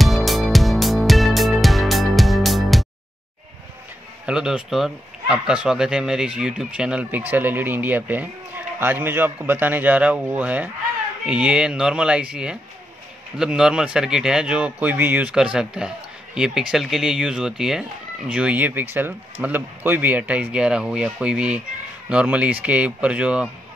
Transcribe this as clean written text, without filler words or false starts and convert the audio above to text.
Hello दोस्तों, आपका स्वागत है मेरे इस YouTube channel Pixel LED India पे। आज मैं जो आपको बताने जा रहा हूँ वो है ये नॉर्मल आईसी है, मतलब नॉर्मल सर्किट है जो कोई भी यूज़ कर सकता है। ये पिक्सल के लिए यूज़ होती है। जो ये पिक्सल मतलब कोई भी 2811 हो या कोई भी नॉर्मली इसके ऊपर जो